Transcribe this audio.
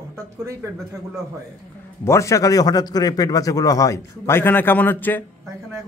হঠাৎ করেই পেট ব্যথাগুলো হয়। বর্ষাকালে হঠাৎ করে পেট ব্যথাগুলো হয়। পায়খানা কেমন হচ্ছে? পায়খানা।